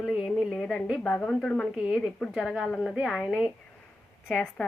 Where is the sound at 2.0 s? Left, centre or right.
Centre.